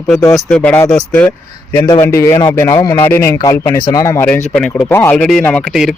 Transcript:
தோஸ்து, படா தோஸ்து, எந்த வண்டி வேணும் அப்படின்னாலும் முன்னாடி நீங்கள் கால் பண்ணி சொன்னால் நம்ம அரேஞ்ச் பண்ணி கொடுப்போம். ஆல்ரெடி நம்மக்கிட்ட.